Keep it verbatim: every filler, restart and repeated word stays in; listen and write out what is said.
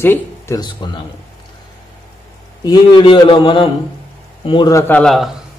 తెలుసుకుందాము. ఈ వీడియోలో మనం మూడు రకాల.